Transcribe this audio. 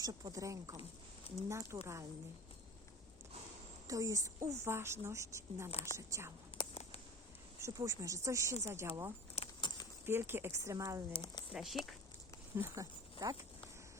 Pod ręką, naturalny. To jest uważność na nasze ciało. Przypuśćmy, że coś się zadziało, wielki ekstremalny stresik, tak?